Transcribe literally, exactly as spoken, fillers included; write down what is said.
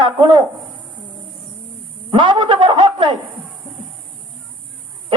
কোনো মাবুদে বড় হক নাই।